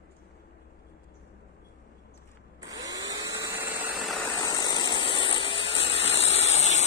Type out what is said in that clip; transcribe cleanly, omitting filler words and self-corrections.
(no speech)